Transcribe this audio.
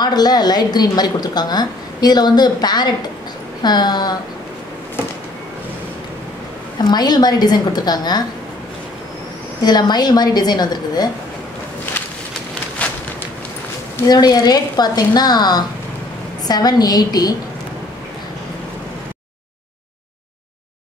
பார்டரில் light green மாதிரி கொடுத்துருக்காங்க. இதில் வந்து பேரட் மயில் மாதிரி டிசைன் கொடுத்துருக்காங்க. இதில் மயில் மாதிரி டிசைன் வந்திருக்குது. இதனுடைய ரேட் பார்த்தீங்கன்னா 780.